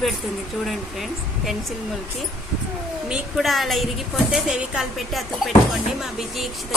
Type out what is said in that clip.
పెడుతుంది చూడండి friends pencil ములికి. మీకు కూడా అలా ఇరిగిపోతే ఫెవికాల్ పెట్టి అతుకు పెట్టుకోండి. మా బిజీ ఈక్షిత.